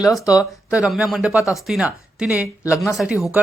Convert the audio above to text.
असतं तर रम्या मंडपात असती ना, तिने लग्नासाठी होकार.